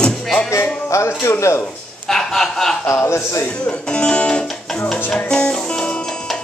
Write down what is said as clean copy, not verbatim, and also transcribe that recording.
Okay, all right, let's do another one. Let's see. You know, change.